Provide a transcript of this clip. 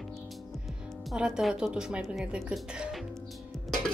Arată totuși mai bine decât